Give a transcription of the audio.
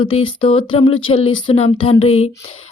స్తుతి స్తోత్రములు చెల్లిస్తున్నాం తండ్రి.